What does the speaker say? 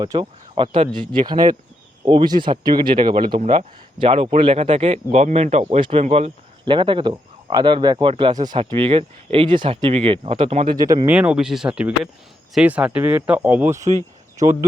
পারছো, অর্থাৎ যেখানে ওবিসি সার্টিফিকেট যেটাকে বলে তোমরা, যার ওপরে লেখা থাকে গভর্নমেন্ট অফ ওয়েস্ট বেঙ্গল লেখা থাকে তো, আদার ব্যাকওয়ার্ড ক্লাসের সার্টিফিকেট, এই যে সার্টিফিকেট, অর্থাৎ তোমাদের যেটা main OBC certificate, সেই সার্টিফিকেটটা অবশ্যই 14।